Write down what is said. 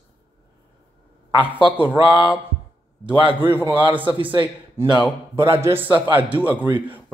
I fuck with Rob. Do I agree with him on a lot of stuff he say? No. But there's stuff I do agree.